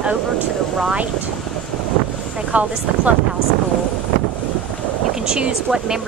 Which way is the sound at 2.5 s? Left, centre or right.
Right.